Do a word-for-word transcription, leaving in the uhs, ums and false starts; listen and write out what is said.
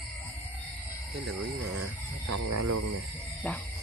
Cái lưỡi nè, nó cong ra luôn nè. Đâu?